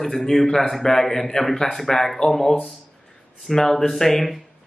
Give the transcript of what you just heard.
It's a new plastic bag, and every plastic bag almost smell the same.